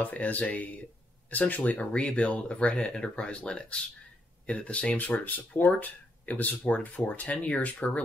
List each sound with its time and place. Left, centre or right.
0.0 s speech: left